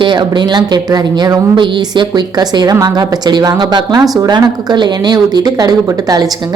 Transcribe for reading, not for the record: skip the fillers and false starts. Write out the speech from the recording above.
அப்படின்லாம் கேட்டுறாதீங்க. ரொம்ப ஈஸியாக குயிக்காக செய்கிற மாங்காய் பச்சடி வாங்க பார்க்கலாம். சூடான குக்கரில் எண்ணெயை ஊற்றிட்டு கடுகு போட்டு தாளிச்சுக்கோங்க.